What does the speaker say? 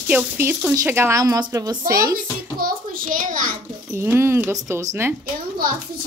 Que eu fiz, quando chegar lá eu mostro pra vocês. Bolo de coco gelado. Gostoso, né? Eu não gosto de